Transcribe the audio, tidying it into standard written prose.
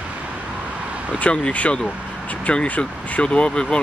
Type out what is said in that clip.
Ciągnik siodło. Ciągnik siodłowy.